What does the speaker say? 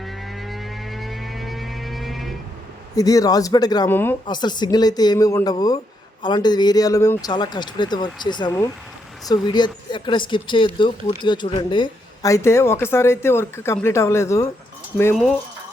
ఇది రాజుపేట గ్రామం. అసలు సిగ్నల్ అయితే ఏమీ ఉండవు. అలాంటి ఏరియాలో మేము చాలా కష్టపడి అయితే వర్క్ చేసాము. సో వీడియో ఎక్కడ స్కిప్ చేయొద్దు, పూర్తిగా చూడండి. అయితే ఒకసారి అయితే వర్క్ కంప్లీట్ అవ్వలేదు. మేము.